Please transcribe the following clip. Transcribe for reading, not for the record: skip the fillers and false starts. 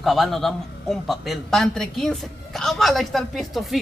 Cabal nos dan un papel. Pa' entre 15, cabal, ahí está el pisto fijo.